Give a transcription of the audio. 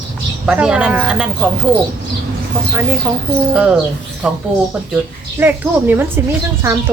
บัดนี้อันนั้นของธูป ของอันนี้ของปู เออ ของปู่เพิ่นจุด เลขธูปนี่มันสิมีทั้งสาม